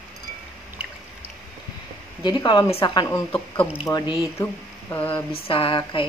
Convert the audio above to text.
Jadi kalau misalkan untuk ke body itu bisa kayak